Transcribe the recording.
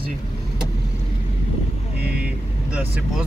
I da se